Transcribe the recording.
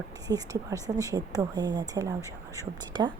40-60% সেদ্ধ হয়ে গেছে লাউ শাকের সবজিটা।